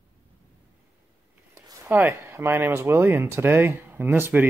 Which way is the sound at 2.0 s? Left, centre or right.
Right.